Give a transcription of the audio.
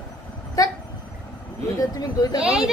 তুমি দইটা।